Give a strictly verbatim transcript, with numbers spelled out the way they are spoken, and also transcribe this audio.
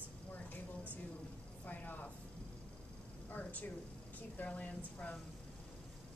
Weren't able to fight off or to keep their lands from.